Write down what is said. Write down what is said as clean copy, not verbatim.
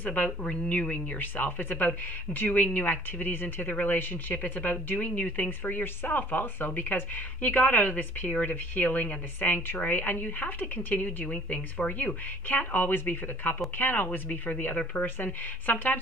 About renewing yourself. It's about doing new activities into the relationship. It's about doing new things for yourself also, because you got out of this period of healing and the sanctuary, and you have to continue doing things for you. Can't always be for the couple, can't always be for the other person. Sometimes